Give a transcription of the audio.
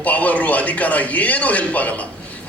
Power, ಅಧಿಕಾರ ಏನೂ help ಆಗಲ್ಲ.